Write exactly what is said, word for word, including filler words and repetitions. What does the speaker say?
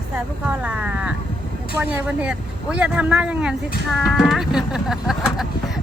แซ่บผู้เก่าล่ะ พ่อใหญ่ประเทศอุ้ยอย่าทำหน้าอย่างนั้นสิคะ